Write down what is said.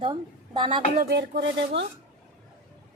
একদম দানাগুলো বের করে দেব।